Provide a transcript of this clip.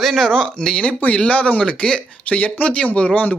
அதே நேரம் இந்த இணைப்பு இல்லாதவங்களுக்கு ஸோ 850 ரூபா வந்து.